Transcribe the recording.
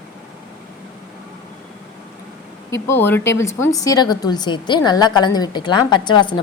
இப்போது 1 table spoon சீரகத்தூள் சேர்த்து நல்லா கலந்து விட்டுக்கலாம். பச்சை வாசனை.